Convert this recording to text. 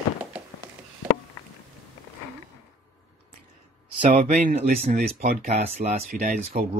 So I've been listening to this podcast the last few days. It's called